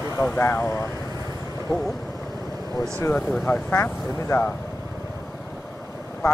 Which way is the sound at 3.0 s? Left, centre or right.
Left.